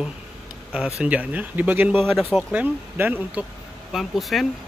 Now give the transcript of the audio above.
Senjanya. Di bagian bawah ada fog lamp dan untuk lampu sen.